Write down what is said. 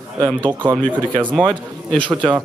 Dockkal működik ez majd, és hogyha